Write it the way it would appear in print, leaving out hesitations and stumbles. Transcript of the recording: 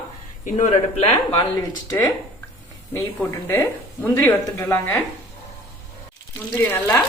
இன்னொரு அடுப்பில் வானொலி வச்சுட்டு நெய் போட்டுட்டு முந்திரி வறுத்துட்டுலாங்க. முந்திரி நல்லா